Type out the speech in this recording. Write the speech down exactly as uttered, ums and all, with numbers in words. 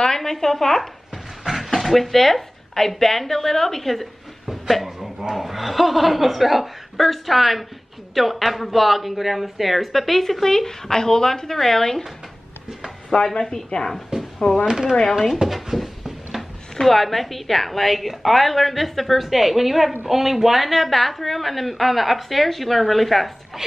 Line myself up with this. I bend a little because, but Oh, don't fall. Oh, almost fell. First time, don't ever vlog and go down the stairs. But basically, I hold onto the railing, slide my feet down, hold onto the railing, slide my feet down. Like, I learned this the first day. When you have only one bathroom on the, on the upstairs, you learn really fast.